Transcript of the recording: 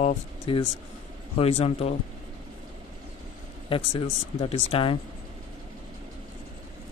Of this horizontal axis, that is time.